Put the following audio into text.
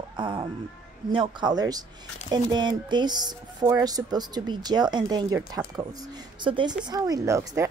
nail colors, and then these four are supposed to be gel, and then your top coats. So this is how it looks. They're